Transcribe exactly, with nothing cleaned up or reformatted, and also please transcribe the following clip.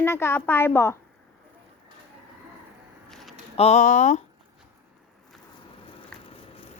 น่ะก็เอาไปบ่ อ๋อ